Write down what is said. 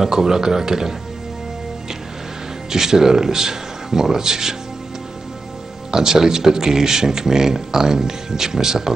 Քո վրա կրակել են։ Ճիշտ էլ արել ես, մոռացիր։ Անցյալից պետք է հիշենք միայն այն, ինչ մեզ։